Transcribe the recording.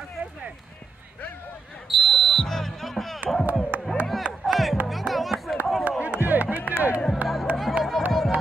Good dig, good dig.